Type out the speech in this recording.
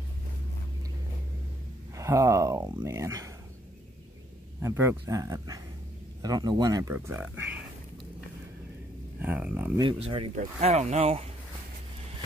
Oh man. I broke that. I don't know when I broke that. I don't know. Maybe it was already broke. I don't know.